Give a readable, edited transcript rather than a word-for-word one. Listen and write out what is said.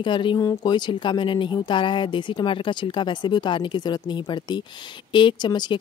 कर रही हूँ, कोई छिलका मैंने नहीं उतारा है। देसी टमाटर का छिलका वैसे भी उतारने की ज़रूरत नहीं पड़ती। 1 चम्मच के।